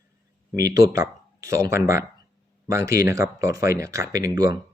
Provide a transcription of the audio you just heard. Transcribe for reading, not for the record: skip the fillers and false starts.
มีโทษปรับ 2,000 บาท บางทีนะครับหลอดไฟเนี่ยขาดไป1ดวง